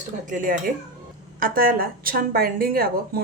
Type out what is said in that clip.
घातलेली आहे. आता याला छान बाइंडिंग यावं.